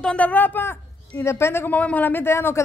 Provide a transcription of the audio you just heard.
Montón de ropa y depende cómo vemos el ambiente ya nos quedamos.